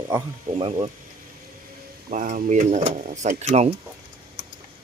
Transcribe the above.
អស់ពុកម៉ែបងប្អូនបាទមានសាច់ក្នុង។